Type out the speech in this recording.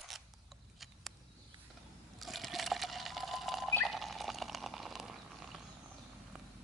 (no speech)